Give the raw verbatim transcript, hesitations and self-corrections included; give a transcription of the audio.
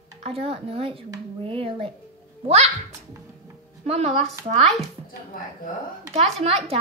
I don't know, it's really... What? Mama last life? I don't know where to go. Guys, I might die.